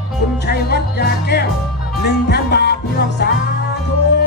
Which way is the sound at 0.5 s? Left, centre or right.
Left.